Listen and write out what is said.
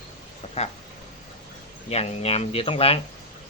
สภาพอย่างงาม เดี๋ยวต้องล้าง